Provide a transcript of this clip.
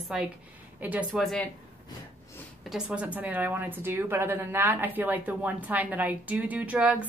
Like, it just wasn't something that I wanted to do. But other than that, I feel like the one time that I do do drugs,